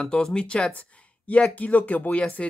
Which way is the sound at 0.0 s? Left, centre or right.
Centre.